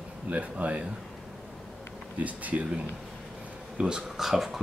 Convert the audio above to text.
Left eye is tearing. It was half.